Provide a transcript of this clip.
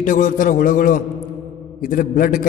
ಕೀಟಗಳು ಇರ್ತಾರೆ, ಹುಳುಗಳು, ಇದ್ರ ಬ್ಲಡ್.